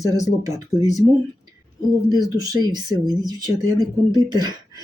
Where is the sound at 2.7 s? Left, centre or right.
Centre.